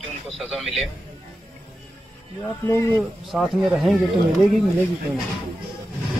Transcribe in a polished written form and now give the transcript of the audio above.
कि उनको सजा मिले? ये आप लोग साथ में रहेंगे तो मिलेगी, मिलेगी क्यों नहीं।